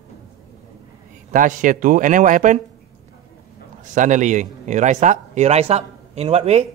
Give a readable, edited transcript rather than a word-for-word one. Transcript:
Touch here too, and then what happened? Suddenly, it rise up. It rise up in what way?